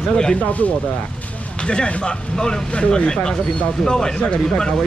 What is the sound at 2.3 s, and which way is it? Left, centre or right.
Speech, left.